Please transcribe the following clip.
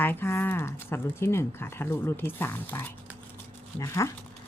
ายค่ะสอดรูที่1ค่ะทะลุรูที่3ไป นะคะ